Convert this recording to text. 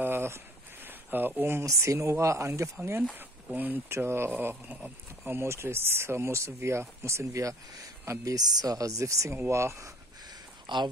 Um 10 Uhr angefangen und müssen wir bis 17 Uhr.